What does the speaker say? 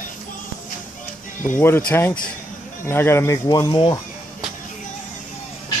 The water tanks. Now I got to make one more.